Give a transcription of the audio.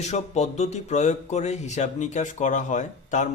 যেসব পদ্ধতি প্রয়োগ করে হিসাব নিকাশ করা হয় তার